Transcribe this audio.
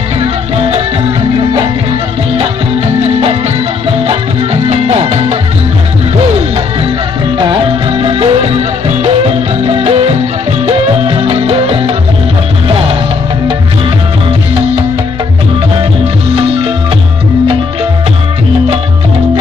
(no speech)